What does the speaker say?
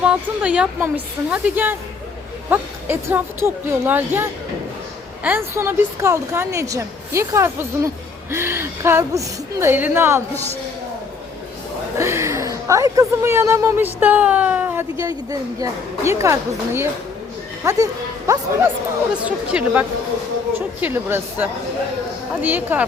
Kahvaltını da yapmamışsın. Hadi gel. Bak etrafı topluyorlar, gel. En sona biz kaldık anneciğim. Ye karpuzunu. Karpuzunu da eline almış. Ay kızım uyanamamış da. Hadi gel gidelim gel. Ye karpuzunu ye. Hadi basma basma, orası çok kirli bak. Çok kirli burası. Hadi ye karpuzunu.